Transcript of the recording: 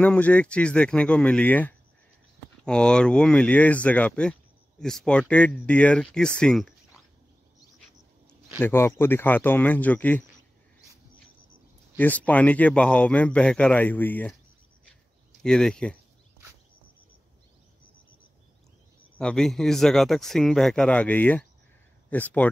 ना मुझे एक चीज़ देखने को मिली है और वो मिली है इस जगह पे, स्पॉटेड डियर की सींग। देखो आपको दिखाता हूँ मैं, जो कि इस पानी के बहाव में बहकर आई हुई है। ये देखिए अभी इस जगह तक सींग बहकर आ गई है। स्पॉट।